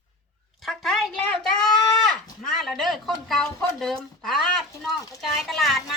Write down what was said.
ทักทายอีกแล้วจ้า มาแล้วเด้อคนเก่าคนเดิมพาพี่น้องไปจ่ายตลาดมา